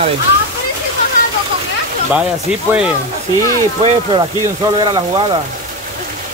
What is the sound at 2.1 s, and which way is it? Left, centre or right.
Speech, centre.